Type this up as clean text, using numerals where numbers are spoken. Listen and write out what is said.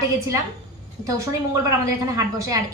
গেছিলাম তো শনি মঙ্গলবার আমাদের এখানে হাট বসে। আর